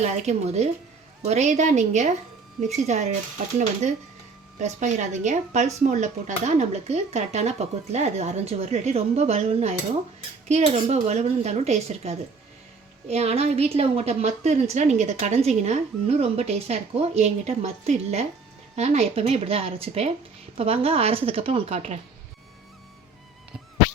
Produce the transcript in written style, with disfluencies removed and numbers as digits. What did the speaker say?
அரைக்கும் போது ஒரே தான் நீங்கள் மிக்ஸி ஜார் பட்டனை வந்து ப்ரெஸ் பண்ணிடாதீங்க. பல்ஸ் மோடில் போட்டால் தான் நம்மளுக்கு கரெக்டான பக்குவத்தில் அது அரைஞ்சி வரும். இல்லாட்டி ரொம்ப வலுவலுன்னு ஆயிரும். கீரை ரொம்ப வலுவலுன்னு இருந்தாலும் டேஸ்ட் இருக்காது. ஆனால் வீட்டில் உங்கள்கிட்ட மத்து இருந்துச்சுன்னா நீங்கள் இதை கடைஞ்சிங்கன்னா இன்னும் ரொம்ப டேஸ்ட்டாக இருக்கும். என்கிட்ட மத்து இல்லை, ஆனால் நான் எப்போவுமே இப்படி தான் அரைச்சிப்பேன். இப்போ வாங்க, அரைச்சதுக்கப்புறம் உங்களுக்கு காட்டுறேன்.